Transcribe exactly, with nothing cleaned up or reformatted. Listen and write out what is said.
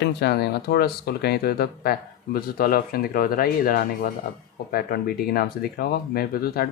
Settings में आने के बाद थोड़ा स्क्रॉल करें तो इधर ब्लूटूथ वाला ऑप्शन दिख रहा होगा, इधर आइए। इधर आने के बाद आपको पैटर्न बी टी के नाम से दिख रहा होगा। मेरे ब्लूटूथ।